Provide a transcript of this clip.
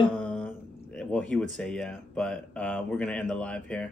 Well, he would say yeah, but we're gonna end the live here.